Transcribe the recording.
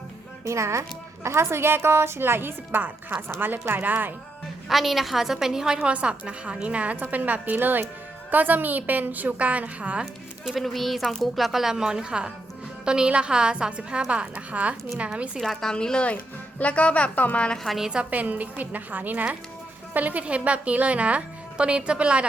นี่นะ แต่ถ้าซื้อแยกก็ชิ้นละ 20 บาทค่ะ สามารถเลือกลายได้ อันนี้นะคะจะเป็นที่ห้อยโทรศัพท์นะคะ นี่นะจะเป็นแบบนี้เลย ก็จะมีเป็นชูก้านะคะ มีเป็นวีจองกุ๊กแล้วก็เลมอนค่ะ ตัวนี้ราคา 35 บาทนะคะ นี่นะมีสีลายตามนี้เลย แล้วก็แบบต่อมานะคะนี้จะเป็น liquid นะคะนี่นะ เป็น liquid tape แบบนี้เลยนะ ตัวนี้จะเป็นลาย